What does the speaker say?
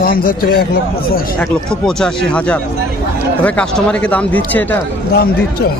দাম যাচ্ছে 1,85,000। 1,85,000। তবে কাস্টমারকে দাম দিচ্ছে এটা? দাম দিচ্ছে।